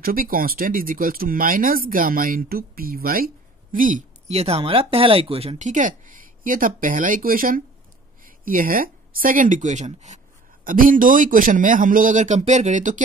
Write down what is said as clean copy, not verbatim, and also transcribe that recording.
Entropy constant is equals to minus gamma into P by V। ये था हमारा पहला इक्वेशन, ठीक है, ये था पहला इक्वेशन, ये है सेकंड इक्वेशन। अभी इन दो इक्वेशन में हम लोग अगर कंपेयर करें तो क्या